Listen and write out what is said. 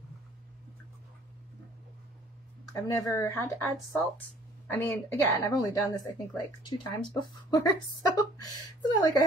I've never had to add salt. I mean, again, I've only done this, I think, like 2 times before, so it's not like I